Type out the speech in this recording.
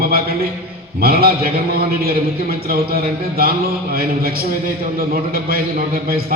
నమ్మబాకండి. మరలా జగన్మోహన్ రెడ్డి గారు ముఖ్యమంత్రి అవుతారంటే దానిలో ఆయన లక్ష్యం ఏదైతే ఉందో 175 170.